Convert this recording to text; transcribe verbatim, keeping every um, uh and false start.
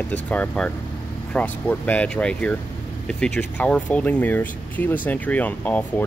This car apart. Cross Sport badge right here. It features power folding mirrors, keyless entry on all four.